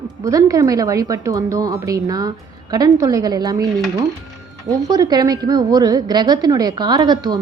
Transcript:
புதன்கிழமையில் வழிபட்டு வந்தோம் அப்படின்னா கடன் தொல்லைகள் எல்லாமே நீங்கும். ஒவ்வொரு கிழமைக்குமே ஒவ்வொரு கிரகத்தினுடைய காரகத்துவம்.